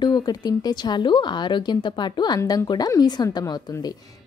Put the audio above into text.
ఒకటి తింటే చాలు, ఆరోగ్యంతో పాటు అందం కూడా మీ సొంతం అవుతుంది.